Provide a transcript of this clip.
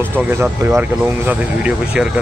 दोस्तों के साथ, परिवार के लोगों के साथ इस वीडियो को शेयर करें।